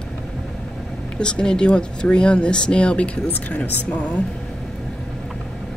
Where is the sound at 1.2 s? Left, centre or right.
Centre.